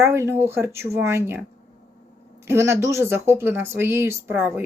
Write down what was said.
Правильного харчування. І вона дуже захоплена своєю справою.